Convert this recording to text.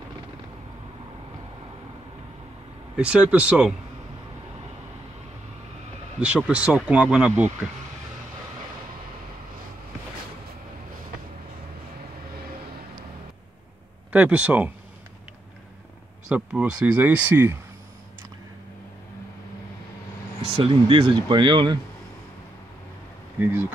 É isso aí, pessoal. Deixar o pessoal com água na boca. Tá aí, pessoal. Vou mostrar pra vocês aí essa lindeza de painel, né? Quem diz o